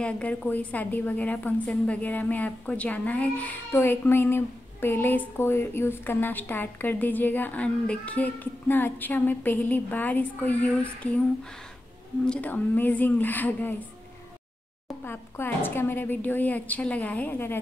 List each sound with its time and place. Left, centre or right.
0.0 s a woman's voice: centre
12.3 s a woman's voice: centre
15.0 s a woman's voice: left